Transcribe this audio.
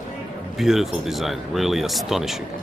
Beautiful design, really astonishing.